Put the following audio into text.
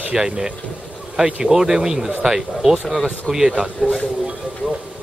試合目、愛知ゴールデンウィングス対大阪ガスクリエイターズです。